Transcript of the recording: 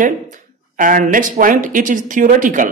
And next point, it is theoretical.